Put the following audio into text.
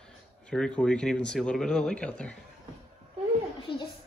Very cool. You can even see a little bit of the lake out there. If you just